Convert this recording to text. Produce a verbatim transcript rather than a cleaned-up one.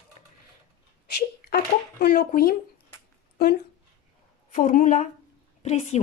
Și acum înlocuim în formula presiunii.